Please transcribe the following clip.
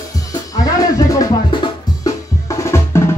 Agárrense, compadre.